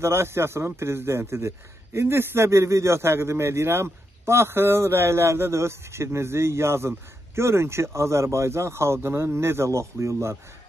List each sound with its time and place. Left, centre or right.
0.0 s speech: right